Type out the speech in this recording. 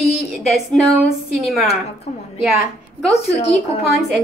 There's no cinema. Oh, come on, man. Yeah. Go to e-coupons and